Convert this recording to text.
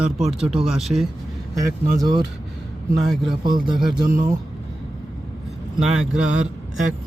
পর্যটক আসে এক নজর নায়াগ্রা ফলস দেখার জন্য। নায়াগ্রার এক